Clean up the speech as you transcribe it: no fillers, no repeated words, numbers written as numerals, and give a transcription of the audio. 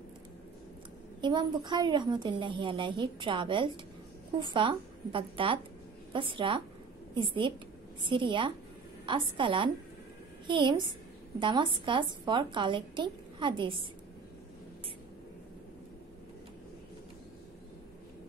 Imam Bukhari rahmatullahi alaihi traveled Kufa, Baghdad, Basra, Egypt, Syria, Asqalan, Hims, Damascus for collecting hadith.